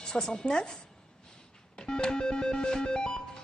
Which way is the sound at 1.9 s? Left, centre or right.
Left.